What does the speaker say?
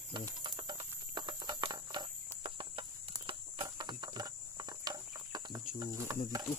Oh. Dito. Medyo ano dito.